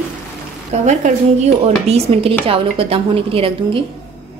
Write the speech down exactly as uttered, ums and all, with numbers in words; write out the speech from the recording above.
Cover कर दूंगी और बीस मिनट के लिए चावलों को दम होने के लिए रख दूंगी।